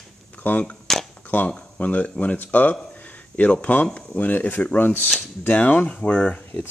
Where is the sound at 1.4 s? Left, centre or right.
Left.